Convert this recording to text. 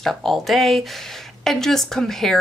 Up all day and just compare.